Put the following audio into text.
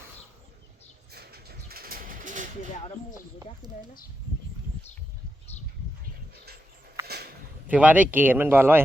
สิได้เอาน้ำหมู่อยู่บ่จักคือไดนะ ถือว่าได้เกณฑ์มันบ่